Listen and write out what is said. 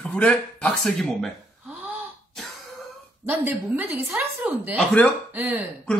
얼굴에 박슬기 몸매. 난 내 몸매 되게 사랑스러운데? 아, 그래요? 네. 그럼.